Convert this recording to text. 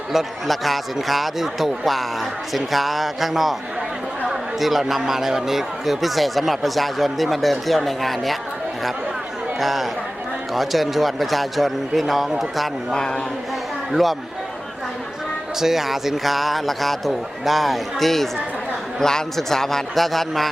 ลดราคาสินค้าที่ถูกกว่าสินค้าข้างนอก ที่เรานำมาในวันนี้คือพิเศษสำหรับประชาชนที่มาเดินเที่ยวในงานนี้นะครับ ก็ ขอเชิญชวนประชาชนพี่น้องทุกท่านมา ร่วม ซื้อหาสินค้าราคาถูกได้ที่ ร้านศึกษาพันธ์ถ้าท่านมา